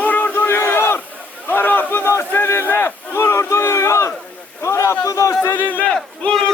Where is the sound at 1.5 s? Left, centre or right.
Left.